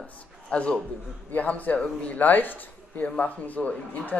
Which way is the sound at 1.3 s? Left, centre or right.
Left.